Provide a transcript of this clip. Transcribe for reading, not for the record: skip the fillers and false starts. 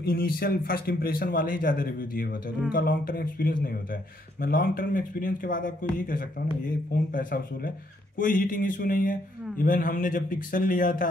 Initial first impression वाले ही ज़्यादा review दिए होते हैं, तो उनका long term experience नहीं होता है। मैं long term experience के बाद आपको यही कह सकता हूँ ना, ये फ़ोन पैसा वसूल है, कोई हीटिंग इशू नहीं है। इवन हमने जब पिक्सल लिया था।